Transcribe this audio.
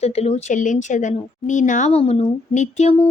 స్తుతులు చెల్లించెదను. నీ నామమును నిత్యము.